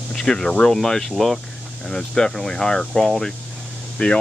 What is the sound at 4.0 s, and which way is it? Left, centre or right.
Speech, centre.